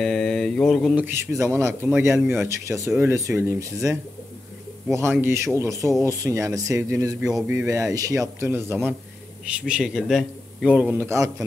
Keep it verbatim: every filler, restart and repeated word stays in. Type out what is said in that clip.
Yorgunluk hiçbir zaman aklıma gelmiyor açıkçası, öyle söyleyeyim size. Bu hangi iş olursa olsun, yani sevdiğiniz bir hobi veya işi yaptığınız zaman hiçbir şekilde yorgunluk aklınıza